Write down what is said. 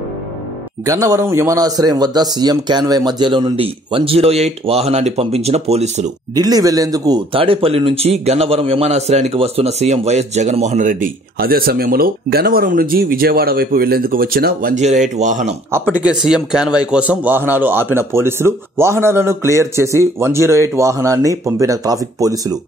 గన్నవరం విమానాశ్రయం వద్ద CM convoy మధ్యలో నుండి 108 వాహనాన్ని పంపించిన పోలీసులు. ఢిల్లీ వెళ్లేందుకు తాడేపల్లి నుంచి గన్నవరం విమానాశ్రయానికి వస్తున్న సీఎం వైఎస్ జగన్మోహన్ రెడ్డి. అదే సమయంలో గన్నవరం నుంచి విజయవాడ వైపు వెళ్లేందుకు వచ్చిన 108 వాహనం. అప్పటికే సీఎం కాన్వాయ్ కోసం వాహనాలు ఆపిన పోలీసులు వాహనాలను క్లియర్ చేసి 108 వాహనాన్ని పంపిన ట్రాఫిక్ పోలీసులు.